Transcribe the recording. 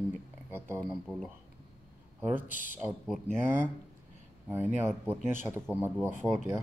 atau 60 Hz outputnya. Nah, ini outputnya 1,2 volt ya.